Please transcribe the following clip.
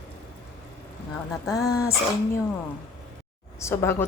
Ngaon na ta sa inyo. So bago